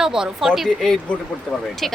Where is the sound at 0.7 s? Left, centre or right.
Centre.